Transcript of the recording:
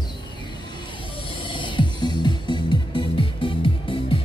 (no speech)